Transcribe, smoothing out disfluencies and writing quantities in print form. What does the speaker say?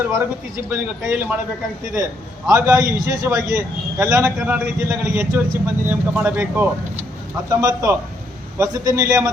ಹೊರಗುತ್ತಿಗೆ ಸಿಬ್ಬಂದಿಗಳ ಕೈಯಲ್ಲಿ ಮಾಡಬೇಕಾಗುತ್ತಿದೆ. ಹಾಗಾಗಿ ವಿಶೇಷವಾಗಿ ಕಲ್ಯಾಣ ಕರ್ನಾಟಕ ಜಿಲ್ಲೆಗಳಿಗೆ ಹೆಚ್ಚುವರಿ ಸಿಬ್ಬಂದಿ ನೇಮಕ ಮಾಡಬೇಕು. 19, ವಸತಿ ನಿಲಯ.